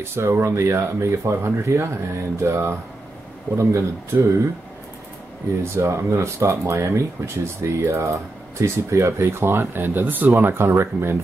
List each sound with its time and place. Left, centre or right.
0.0 s speech: right
5.6 s speech: right